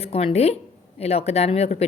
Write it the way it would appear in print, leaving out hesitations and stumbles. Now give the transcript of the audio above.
చేసుకోండి. ఇలా ఒకదాని మీద ఒకటి.